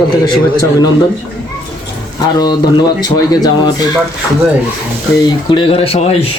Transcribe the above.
থেকে শুভেচ্ছা অভিনন্দন। আরও ধন্যবাদ সবাইকে যে আমার এই কুড়ে ঘরে সবাই।